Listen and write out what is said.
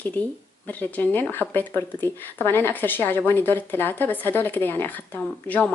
كدي مرة تجنن. وحبيت برضو دي. طبعا أنا أكثر شيء عجبوني دول الثلاثة، بس هدول كده يعني أخذتهم جو.